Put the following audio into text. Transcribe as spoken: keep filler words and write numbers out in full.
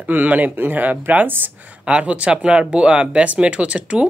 মানে ব্রাঞ্চ, আর হচ্ছে আপনার বেসমেন্ট হচ্ছে টু।